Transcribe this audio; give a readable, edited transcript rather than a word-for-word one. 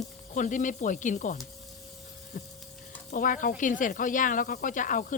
คนที่ไม่ป่วยกินก่อน เพราะว่าเขากินเสร็จเขาย่างแล้วเขาก็จะเอาขึ้น